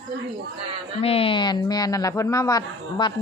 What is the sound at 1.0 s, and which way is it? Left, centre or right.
Speech, left.